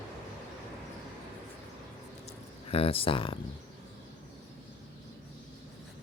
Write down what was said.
53